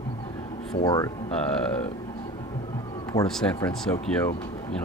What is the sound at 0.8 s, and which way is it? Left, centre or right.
Speech, centre.